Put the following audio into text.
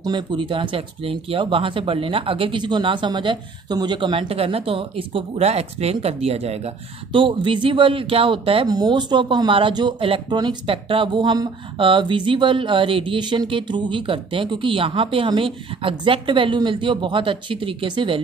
में पूरी तरह से एक्सप्लेन किया हो, वहाँ से पढ़ लेना। अगर किसी को ना समझ आए तो मुझे कमेंट करना, तो इसको पूरा एक्सप्लेन कर दिया जाएगा। तो विजिबल क्या होता है, मोस्ट ऑफ हमारा जो इलेक्ट्रॉनिक स्पेक्ट्रा वो हम विजिबल रेडिएशन के थ्रू ही करते हैं, क्योंकि यहाँ पे हमें एग्जैक्ट वैल्यू मिलती है और बहुत अच्छी तरीके से वैल्यू।